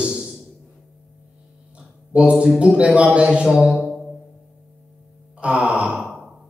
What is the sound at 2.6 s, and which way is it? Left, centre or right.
A man's voice, centre.